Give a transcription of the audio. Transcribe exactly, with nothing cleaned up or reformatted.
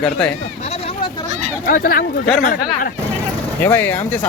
करताय. कर मग. हे भाई आमचे.